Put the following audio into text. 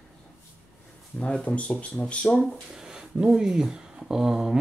На этом, собственно, все. Ну и